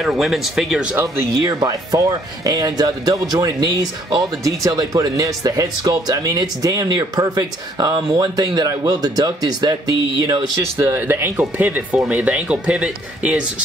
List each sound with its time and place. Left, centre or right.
0.0 s speech: centre
1.0 s speech: right
10.6 s speech: right